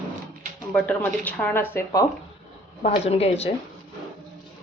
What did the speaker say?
बटरमध्ये छान असे पाव भाजून घ्यायचे.